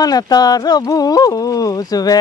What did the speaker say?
तरबूज।